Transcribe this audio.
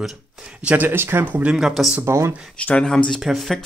Ich hatte echt kein Problem gehabt, das zu bauen. Die Steine haben sich perfekt